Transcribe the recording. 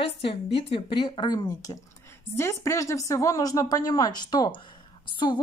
В битве при Рымнике. Здесь прежде всего нужно понимать, что Суворов